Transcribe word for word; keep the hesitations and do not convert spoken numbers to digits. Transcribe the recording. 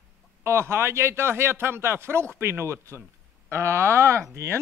Oh, ha je daher tam da Frucht benutzen. Ah, die.